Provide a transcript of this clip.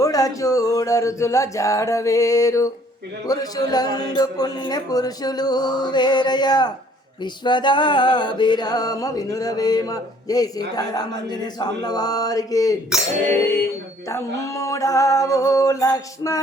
చూడ చూడ రుచుల జాడవేరు, పురుషులందు పుణ్య పురుషులు వేరయా. విశ్వదాభిరామ వినురవేమ. జై సీతారామాంజనేయ స్వాముల వారికి. తమ్ముడావో లక్ష్మణ.